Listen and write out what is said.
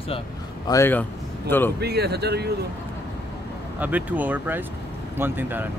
आएगा, चलो। सच्चा रिव्यू दो। A bit too overpriced. One thing that I know.